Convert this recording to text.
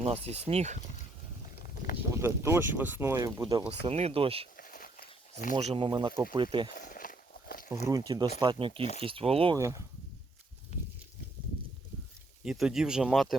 У нас і сніг, буде дощ весною, буде восени дощ. Зможемо ми накопити в ґрунті достатню кількість вологи. І тоді вже мати.